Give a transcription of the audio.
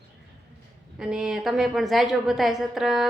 અને તમે પણ જાજો બધાય સત્ર.